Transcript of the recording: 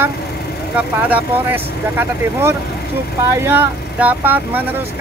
Kepada Polres Jakarta Timur supaya dapat meneruskan.